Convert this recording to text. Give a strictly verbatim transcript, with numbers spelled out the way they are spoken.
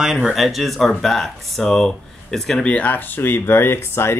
Her edges are back, so it's gonna be actually very exciting.